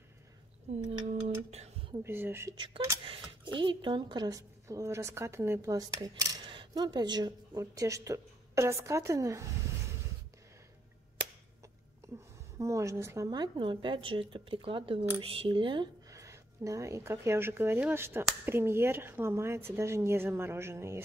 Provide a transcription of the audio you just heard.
Вот, безешечка и тонко раскатанные пласты. Но опять же, вот те, что раскатаны, можно сломать, но опять же это прикладываю усилия, да, и как я уже говорила, что премьер ломается даже не замороженный.